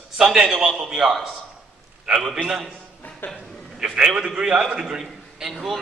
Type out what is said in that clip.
Someday the wealth will be ours. That would be nice. If they would agree, I would agree. And who will